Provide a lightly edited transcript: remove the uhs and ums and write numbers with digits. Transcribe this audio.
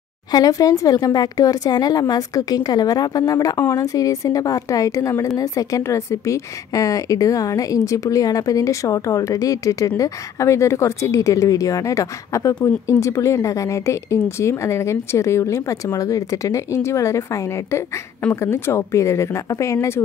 Hello friends, welcome back to our channel Amma's cooking Kalavara. അപ്പം നമ്മുടെ ഓണം സീരീസിന്റെ പാർട്ടായിട്ട് നമ്മുടെ ഇന്ന് സെക്കൻഡ് റെസിപ്പി ഇടുകയാണ്, ഇഞ്ചിപ്പുളിയാണ്. അപ്പോൾ ഇതിന്റെ ഷോർട്ട് ഓൾറെഡി ഇട്ടിട്ടുണ്ട്. അപ്പോൾ ഇതൊരു കുറച്ച് ഡീറ്റെയിൽഡ് വീഡിയോ ആണ് കേട്ടോ. അപ്പോൾ ഇഞ്ചിപ്പുളി ഉണ്ടാക്കാനായിട്ട് ഇഞ്ചിയും അതേകണക്കിന് ചെറിയ ഉള്ളിയും പച്ചമുളകും എടുത്തിട്ടുണ്ട്. ഇഞ്ചി വളരെ ഫൈനായിട്ട് നമുക്കൊന്ന് ചോപ്പ് ചെയ്തെടുക്കണം. അപ്പോൾ എണ്ണ